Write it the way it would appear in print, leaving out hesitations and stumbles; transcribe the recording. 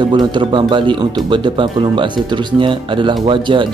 Sebelum terbang balik untuk berdepan perlumbaan seterusnya adalah wajar.